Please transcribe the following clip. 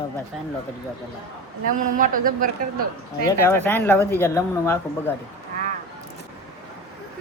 ભાઈ સાઈન લો કરી દો પેલા. લમણું મોટો જબ્બર કરી દો. એક હવે સાઈન લા વધી જાય, લમણું આખું બગાડ્યું. હા.